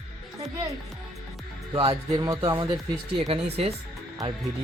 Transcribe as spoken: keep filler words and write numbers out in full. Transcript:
তো আজকের মতো আমাদের ফিস্টি এখানেই শেষ। আর ভিডিও।